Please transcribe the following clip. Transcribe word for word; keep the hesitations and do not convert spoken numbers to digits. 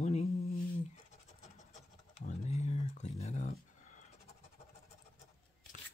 twenty on there, clean that up.